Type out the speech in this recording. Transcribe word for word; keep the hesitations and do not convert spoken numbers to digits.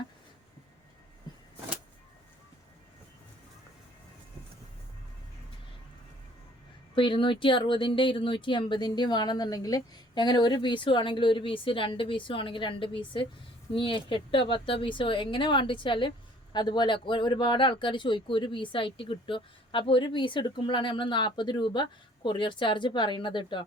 ഇപ്പോൾ ഇരുന്നൂറ്റി അറുപതിന്റെ ഇരുന്നൂറ്റി എൺപതിന്റെയും വേണമെന്നുണ്ടെങ്കിൽ എങ്ങനെ ഒരു പീസ് വേണമെങ്കിൽ ഒരു പീസ്, രണ്ട് പീസ് വേണമെങ്കിൽ രണ്ട് പീസ്, ഇനി എട്ടോ പത്തോ പീസോ എങ്ങനെ വേണ്ടിച്ചാൽ അതുപോലെ. ഒരുപാട് ആൾക്കാർ ചോദിക്കും ഒരു പീസായിട്ട് കിട്ടുമോ? അപ്പോൾ ഒരു പീസ് എടുക്കുമ്പോഴാണ് നമ്മൾ നാൽപ്പത് രൂപ കൊറിയർ ചാർജ് പറയണത് കേട്ടോ.